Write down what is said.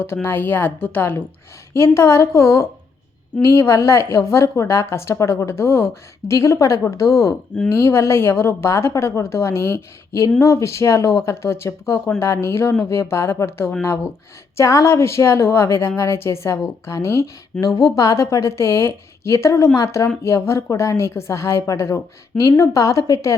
ఉన్నాయి అద్భుతాలు. ఇంతవరకు నీ వల్ల ఎవ్వరు కూడా కష్టపడకూడదు, దిగులు పడకూడదు, నీ వల్ల ఎవరు బాధపడకూడదు అని ఎన్నో విషయాలు ఒకరితో చెప్పుకోకుండా నీలో నువ్వే బాధపడుతూ ఉన్నావు. చాలా విషయాలు ఆ విధంగానే చేశావు. కానీ నువ్వు బాధపడితే ఇతరులు మాత్రం ఎవ్వరు కూడా నీకు సహాయపడరు. నిన్ను బాధ పెట్టే.